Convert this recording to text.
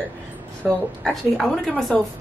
So actually, I want to give myself